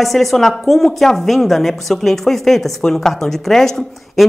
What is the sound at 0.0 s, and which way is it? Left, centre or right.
A woman's voice, centre.